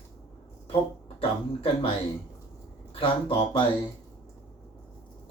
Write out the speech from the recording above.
พบกันใหม่ ครั้งต่อไป